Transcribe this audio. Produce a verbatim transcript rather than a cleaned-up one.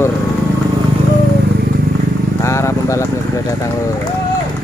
Para pembalapnya sudah datang lur.